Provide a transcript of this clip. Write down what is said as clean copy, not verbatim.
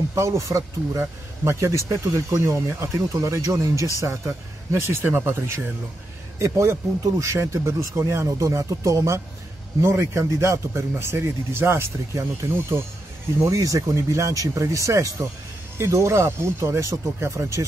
Paolo Frattura, ma che a dispetto del cognome ha tenuto la regione ingessata nel sistema Patriciello. E poi appunto l'uscente berlusconiano Donato Toma, non ricandidato per una serie di disastri che hanno tenuto il Molise con i bilanci in predissesto, ed ora appunto adesso tocca a Francesco.